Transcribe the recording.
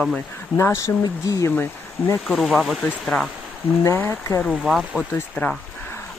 Нашими діями не керував отой страх, не керував отой страх.